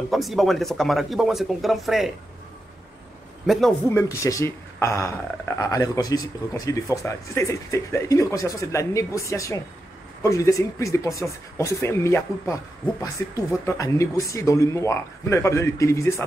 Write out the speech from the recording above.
Comme si Iba One était son camarade. Iba One, c'est ton grand frère. Maintenant, vous-même qui cherchez à les réconcilier de force, là, une réconciliation, c'est de la négociation. Comme je le disais, c'est une prise de conscience. On se fait un mea culpa. Vous passez tout votre temps à négocier dans le noir. Vous n'avez pas besoin de téléviser ça.